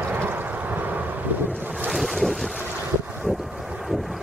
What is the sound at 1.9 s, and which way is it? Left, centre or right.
Boat, centre.